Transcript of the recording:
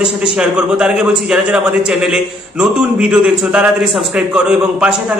সাথে শেয়ার করবো। তার আগে বলছি, যারা যারা আমাদের চ্যানেলে নতুন ভিডিও দেখছো তাড়াতাড়ি সাবস্ক্রাইব করো এবং পাশে থাকা